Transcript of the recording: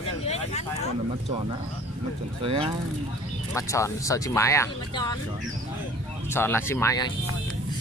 Con là mắt tròn á, mắt tròn xoe. Mắt tròn sợ chim mái à? Tròn là chim mái anh.